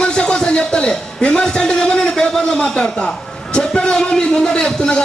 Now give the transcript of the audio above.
విమర్శ కోసం చెప్తలే. విమర్శ అంటేనేమో నేను పేపర్లో మాట్లాడతా, చెప్పేదేమో మీ ముందట చెప్తున్నా.